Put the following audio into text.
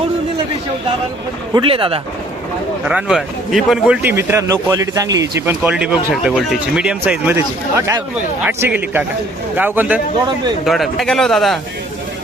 कुठले दादा? रानवर. ही पण गोल्टी मित्रांनो, क्वालिटी चांगली आहे हिची पण. क्वालिटी बघू शकता गोल्टीची, मीडियम साईज मध्येच. काय 800 गेली काका? गाव कोणतं? दोडा. काय गेलो दादा?